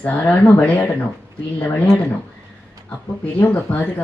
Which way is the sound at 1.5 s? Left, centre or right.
Left.